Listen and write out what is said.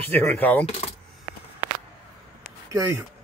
Steering column. Okay.